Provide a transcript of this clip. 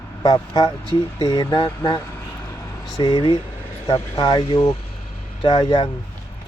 pabbajitena na sevitabbā. Yo cāyaṃ